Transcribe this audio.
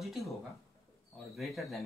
Positive होगा और greater than.